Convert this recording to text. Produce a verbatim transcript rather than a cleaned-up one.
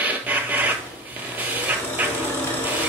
(no speech)